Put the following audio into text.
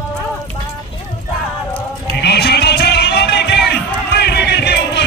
एक और शानदार मिड विकेट के ऊपर।